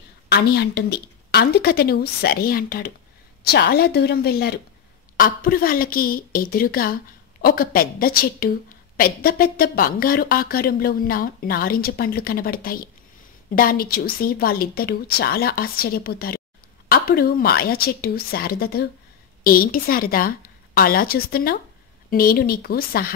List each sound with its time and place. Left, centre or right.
0.3 s a woman's voice: left